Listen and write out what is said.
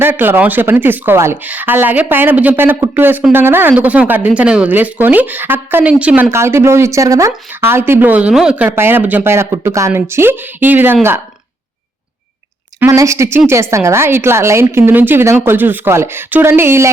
అట్లా round shape అని తీసుకోవాలి. అలాగే పైన భుజం పైన కుట్టు వేసుకుంటాం కదా, అందుకోసం ఒక అర్ధ ఇంచ్ అనేది వదిలేసుకొని అక్కడ నుంచి మనకు ఆల్తీ బ్లౌజ్ ఇచ్చారు కదా, ఆల్తీ బ్లౌజ్ ను ఇక్కడ పైన భుజం పైన కుట్టు కానుంచి ఈ విధంగా మనం స్టిచ్చింగ్ చేస్తాం కదా, ఇట్లా లైన్ కింద నుంచి ఈ విధంగా కొలిచి చూసుకోవాలి. చూడండి, ఈ